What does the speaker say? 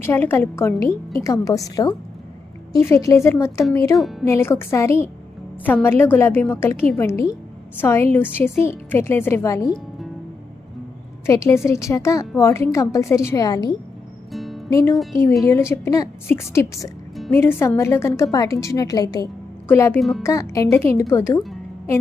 నిమిషాలు కలుపుకోండి ఈ కంపోస్ట్లో. ఈ ఫెర్టిలైజర్ మొత్తం మీరు నెలకొకసారి సమ్మర్లో గులాబీ మొక్కలకి ఇవ్వండి. సాయిల్ లూజ్ చేసి ఫెర్టిలైజర్ ఇవ్వాలి. ఫెర్టిలైజర్ ఇచ్చాక వాటరింగ్ కంపల్సరీ చేయాలి. నేను ఈ వీడియోలో చెప్పిన 6 టిప్స్ మీరు సమ్మర్లో కనుక పాటించినట్లయితే గులాబీ మొక్క ఎండకి ఎండిపోదు.